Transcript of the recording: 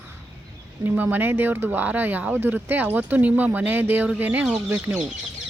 ನಿಮ್ಮ ಮನೆ ದೇವ್ರದ್ದು ವಾರ ಯಾವುದಿರುತ್ತೆ ಅವತ್ತು ನಿಮ್ಮ ಮನೆ ದೇವ್ರಿಗೇ ಹೋಗ್ಬೇಕು ನೀವು.